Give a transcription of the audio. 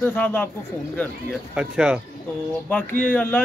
साथ आपको फ़ोन करती है। अच्छा। तो बाकी अल्लाह।